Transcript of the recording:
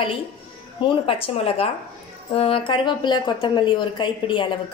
3 பச்சை மிளகா, கருவேப்பிலை கொத்தமல்லி ஒரு கைப்பிடி அளவுக்கு.